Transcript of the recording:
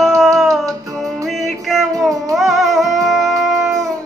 তুমি কেমন?